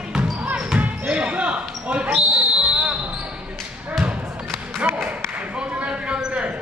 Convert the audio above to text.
No, I told you that the other day.